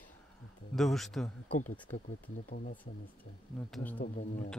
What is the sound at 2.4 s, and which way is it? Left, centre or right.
Speech, left.